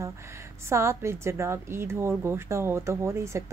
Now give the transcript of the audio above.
साथ में जनाब ईद हो और गोश्त ना हो तो हो नहीं सकता।